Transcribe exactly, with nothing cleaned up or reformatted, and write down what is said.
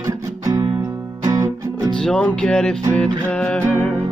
Don't care if it hurts.